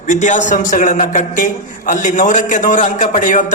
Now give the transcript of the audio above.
ವಿದ್ಯಾಸಂಸ್ಥೆಗಳನ್ನು ಕಟ್ಟಿ ಅಲ್ಲಿ 100ಕ್ಕೆ 100 ಅಂಕ ಪಡೆಯುವಂತ.